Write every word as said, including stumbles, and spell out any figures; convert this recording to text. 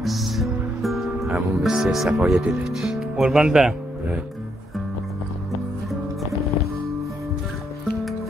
همون مثل صفای دلت. قربان برم. بله.